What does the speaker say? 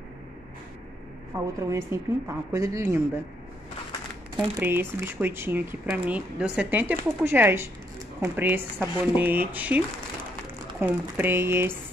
A outra unha sem pintar, uma coisa linda. Comprei esse biscoitinho aqui pra mim, deu 70 e poucos reais. Comprei esse sabonete. Comprei esse.